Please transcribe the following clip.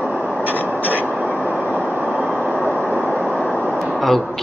Oh.